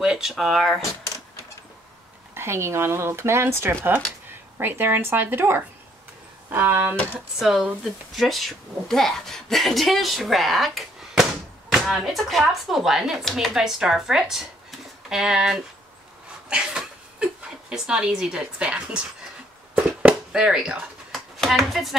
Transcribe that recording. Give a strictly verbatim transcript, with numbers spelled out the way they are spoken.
Which are hanging on a little command strip hook right there inside the door. Um, so the dish, bleh, the dish rack, um, it's a collapsible one. It's made by Starfrit, and it's not easy to expand. There we go. And it fits